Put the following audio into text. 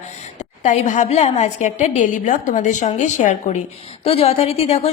তাই ভাবলাম আজকে একটা ডেলি ব্লগ তোমাদের সঙ্গে শেয়ার করি। তো যথারীতি দেখো।